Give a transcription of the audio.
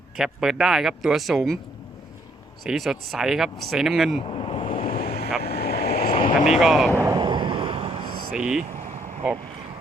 แคปเปิดได้ครับตัวสูง สีสดใสครับ สีน้ำเงิน ครับ สองคันนี้ก็ สี ออก